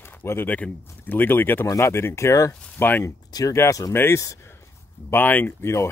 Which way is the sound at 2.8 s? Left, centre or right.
Left.